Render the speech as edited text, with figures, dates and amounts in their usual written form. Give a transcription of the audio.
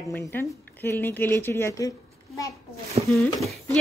Badminton खेलने के लिए चिड़िया के। ये।